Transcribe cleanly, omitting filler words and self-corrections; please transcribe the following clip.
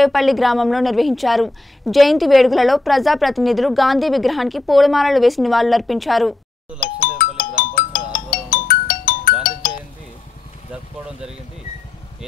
పల్లి గ్రామంలో నిర్వహించారు. జయంతి వేడుకలలో ప్రజాప్రతినిధులు గాంధీ విగ్రహానికి పూలమాలలు వేసి నివాళులర్పించారు. లక్ష్మీదేవిపల్లి గ్రామ పంచాయతీ ఆధ్వర్యంలో గాంధీ జయంతి జరుపుకోవడం జరిగింది.